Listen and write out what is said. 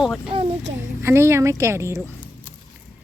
ด เออนี่แก่ อันนี้ยังไม่แก่ดีลูก